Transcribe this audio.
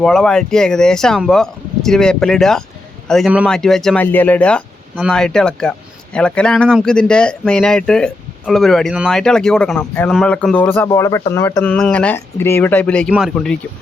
സവോള വഴറ്റി ഏകദേശം ആകുമ്പോൾ ഇച്ചിരി വേപ്പില ഇടുക. അത് നമ്മൾ മാറ്റി വെച്ച മല്ലിയില ഇടുക. നന്നായിട്ട് ഇളക്കുക. ഇളക്കലാണ് നമുക്കിതിന്റെ മെയിനായിട്ട് ഉള്ള പരിപാടി. നന്നായിട്ട് ഇളക്കി കൊടുക്കണം. നമ്മൾ ഇളക്കും തോറും സബോള പെട്ടെന്ന് പെട്ടെന്ന് ഇങ്ങനെ ഗ്രേവി ടൈപ്പിലേക്ക് മാറിക്കൊണ്ടിരിക്കും.